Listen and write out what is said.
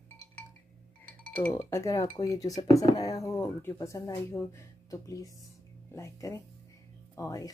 तो अगर आपको ये जूसर पसंद आया हो, वीडियो पसंद आई हो तो प्लीज़ लाइक करें और।